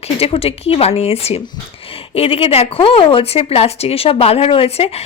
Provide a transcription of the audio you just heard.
খেটে খুটে কি বানিয়েছি। এদিকে দেখো হচ্ছে প্লাস্টিকের সব বাঁধা রয়েছে।